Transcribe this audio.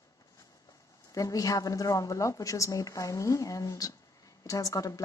Then we have another envelope which was made by me, and it has got a